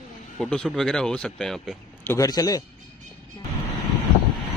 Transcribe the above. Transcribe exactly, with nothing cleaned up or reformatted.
Photoshoot वगैरह हो सकता है यहाँ पे। तो घर चले।